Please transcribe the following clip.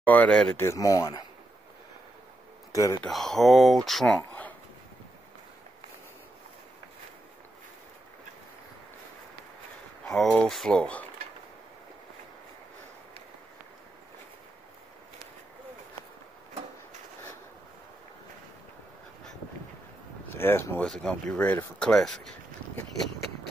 Hard at it this morning. Gutted the whole trunk. Whole floor. They asked me was it gonna be ready for classic.